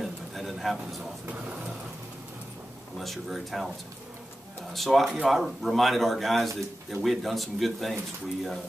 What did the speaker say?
But that doesn't happen as often unless you're very talented. So I reminded our guys that we had done some good things. We